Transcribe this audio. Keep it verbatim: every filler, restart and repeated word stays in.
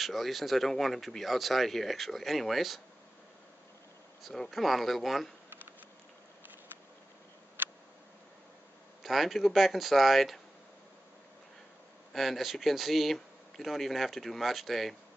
Actually, since I don't want him to be outside here, actually. Anyways. So, come on, little one. Time to go back inside. And as you can see, you don't even have to do much. They